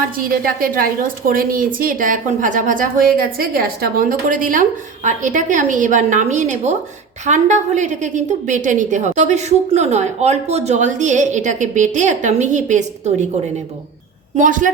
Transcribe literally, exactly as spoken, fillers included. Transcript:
আর জিরেটাকে dry roast করে নিয়েছি, এটা এখন ভাজা ভাজা হয়ে গেছে, গ্যাসটা বন্ধ করে দিলাম। আর এটাকে আমি এবার নামিয়ে নেব। ঠান্ডা হলে এটাকে কিন্তু বেটে নিতে হবে, তবে শুকনো নয়, অল্প জল দিয়ে এটাকে বেটে একটা মিহি পেস্ট তৈরি করে নেব। মশলা।